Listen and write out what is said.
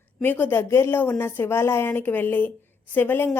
మీకు దగ్గరలో ఉన్న శివాలయానికి వెళ్ళి శివలింగ.